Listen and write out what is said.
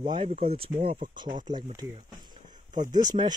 Why? Because it's more of a cloth-like material. For this mesh,